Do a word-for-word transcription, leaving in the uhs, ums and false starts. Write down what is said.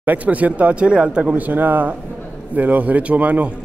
La expresidenta Bachelet, alta comisionada de los Derechos Humanos.